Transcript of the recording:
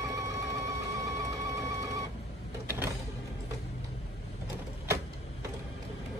(no speech)